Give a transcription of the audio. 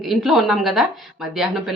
ఇంట్లో ఉన్నాం కదా, మధ్యాహ్నం.